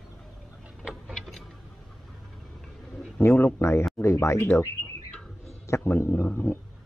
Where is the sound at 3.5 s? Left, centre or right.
Left.